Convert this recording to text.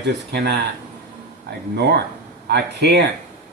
Just cannot ignore. I can't.